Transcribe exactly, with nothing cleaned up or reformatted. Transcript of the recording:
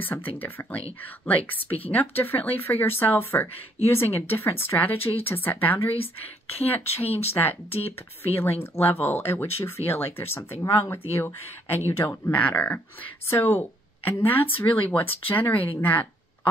Something differently, like speaking up differently for yourself or using a different strategy to set boundaries, can't change that deep feeling level at which you feel like there's something wrong with you and you don't matter. So, and that's really what's generating that.